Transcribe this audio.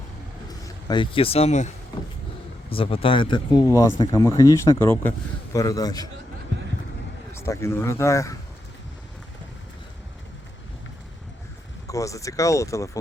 А які саме, запитаєте у власника. Механічна коробка передач. Ось так він виглядає. Кого зацікавило, телефон.